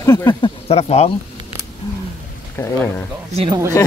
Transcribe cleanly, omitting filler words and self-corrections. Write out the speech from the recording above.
Sarap, Bong? Kain na. Sinubo niya.